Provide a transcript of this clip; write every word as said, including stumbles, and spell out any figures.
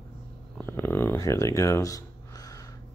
Oh, here they goes.